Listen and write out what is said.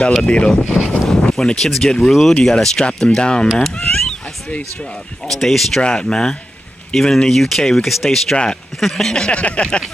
Bella Beetle. When the kids get rude, you gotta strap them down, man. I stay strapped. Stay strapped, man. Even in the UK, we can stay strapped.